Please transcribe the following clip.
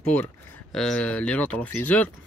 Pour les rétroviseurs.